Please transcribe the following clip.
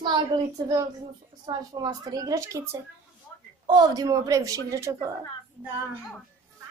Slagalice, stvari flomaster igračkice. Ovdje imamo previše igračaka. Da.